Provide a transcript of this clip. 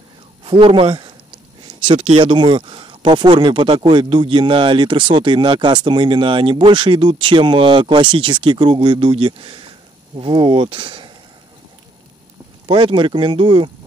Форма. Все-таки, я думаю, по форме, по такой дуге на литры сотые, на кастом именно они больше идут, чем классические круглые дуги. Вот. Поэтому рекомендую.